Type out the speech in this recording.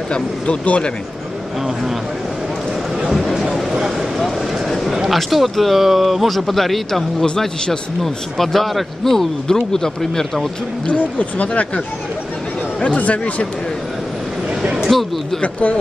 Там долями. Ага. А что вот можно подарить там, вы знаете, сейчас, ну, подарок, ну, другу, например, там вот. Другу, смотря как. Это зависит, ну, какой.